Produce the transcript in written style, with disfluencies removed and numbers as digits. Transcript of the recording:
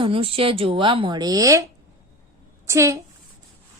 ધનુષ્ય જોવા મળે છે.